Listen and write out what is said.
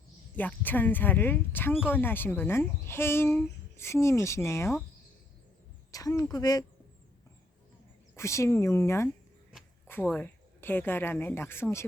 약천사를 창건하신 분은 해인 스님이시네요. 1996년 9월 대가람의 낙성식.